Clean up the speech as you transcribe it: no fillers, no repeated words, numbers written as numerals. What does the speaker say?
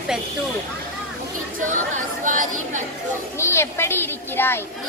பெத்து. நீ எப்படி இருக்கிறாய்?